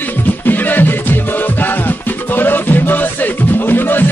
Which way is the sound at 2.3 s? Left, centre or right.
Left.